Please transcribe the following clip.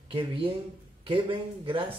Qué bien, qué ben, gracias.